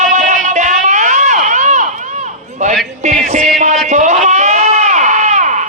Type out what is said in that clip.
Pattiseema Thomas.